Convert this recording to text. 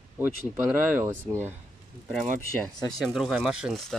Очень понравилось мне. Прям вообще совсем другая машина стала.